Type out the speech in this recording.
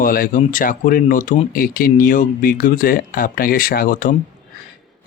আলাইকুম। চাকুরির নতুন একটি নিয়োগ বিজ্ঞপ্তিতে আপনাকে স্বাগতম।